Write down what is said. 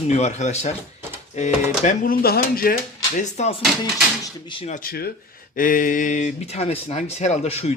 Arkadaşlar. Ben bunun daha önce rezistansını değiştirmiştim işin açığı. Bir tanesini, hangisi, herhalde şuydu.